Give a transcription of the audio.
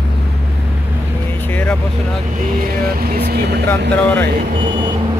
आणि शहरापासून अगदी 30 किलोमीटर अंतरावर आहे.